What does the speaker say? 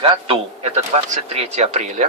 Году, это 23 апреля.